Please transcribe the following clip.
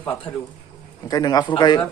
Patharu. Hwnkhe nwng aphuru khai.